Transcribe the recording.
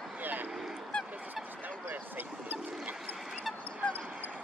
Yeah, because there's nowhere safe.